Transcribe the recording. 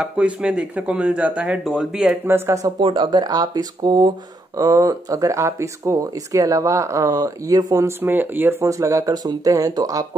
आपको इसमें देखने को मिल जाता है डॉल्बी एटमॉस का सपोर्ट। अगर आप इसको इसके अलावा ईयरफोन्स लगाकर सुनते हैं तो आपको।